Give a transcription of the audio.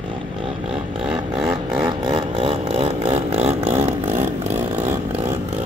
(no speech)